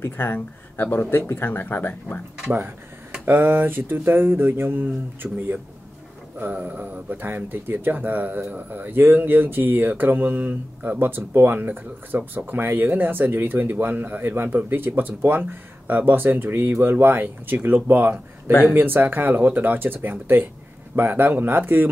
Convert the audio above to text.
ពីខាងបរទេសពីខាងណាខ្លះដែរបាទ? បាទជាទូទៅដូចខ្ញុំជំរាបបន្ថែមបន្តិចទៀតចុះថាយើងជាក្រុមហ៊ុនបុត្រសម្ព័ន្ធនៅស្រុកខ្មែរយើងណា Century 21 Advanced Property ជាបុត្រសម្ព័ន្ធរបស់ Century Worldwide ជា Global ដែលយើងមានសាខារហូតទៅដល់75ប្រទេស។ បាទដើមកំណើតគឺ